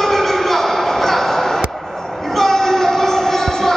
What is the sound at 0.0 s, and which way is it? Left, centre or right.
Music, centre.